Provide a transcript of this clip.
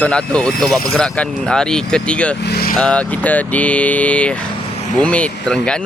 Atuk untuk buat pergerakan hari ketiga kita di bumi Terengganu.